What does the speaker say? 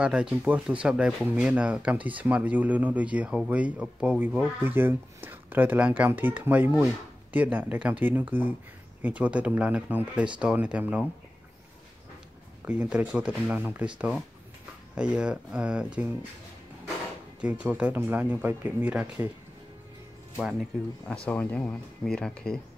បាទហើយចំពោះទូរស័ព្ទដែលពុំមានកម្មវិធី Smart View លើនោះដូចជា Huawei, Oppo, Vivo គឺយើងត្រូវតម្លើងកម្មវិធីថ្មីមួយទៀតដែលកម្មវិធីនោះគឺយើងចូលទៅដំឡើងនៅក្នុង Play Store នេះតែម្ដងគឺយើងត្រូវចូលទៅដំឡើងក្នុង Play Store ហើយយើងចូលទៅដំឡើងយើងវាយពាក្យ Miracast បាទនេះគឺអក្សរអញ្ចឹងបាទ Miracast។